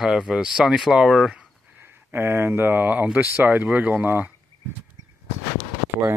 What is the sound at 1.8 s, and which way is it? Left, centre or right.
Speech, right.